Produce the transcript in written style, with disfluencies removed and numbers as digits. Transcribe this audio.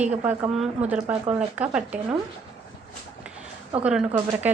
తీగపాకం ముద్రపాకం లెక్క పట్టాను. ఒక 2 కొబ్బరికాయలు.